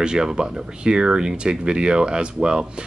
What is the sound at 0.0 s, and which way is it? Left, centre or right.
Speech, centre.